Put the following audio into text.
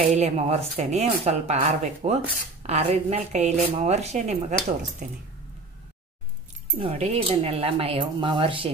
ಕೈಲೇ ಮವರ್ಸ್ತೇನೆ, ಒಂದು ಸ್ವಲ್ಪ ಆರಬೇಕು. ಆರಿದ್ಮೇಲೆ ಕೈಲೇ ಮವರ್ಸಿ ನಿಮಗೆ ತೋರಿಸ್ತೇನೆ. ನೋಡಿ, ಇದನ್ನೆಲ್ಲ ಮವರ್ಸಿ.